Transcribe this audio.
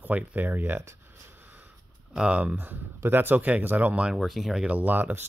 quite there yet. But that's okay, because I don't mind working here. I get a lot of